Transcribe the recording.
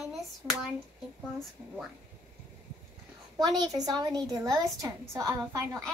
Minus 1 equals 1. 1/8 is already the lowest term, so our final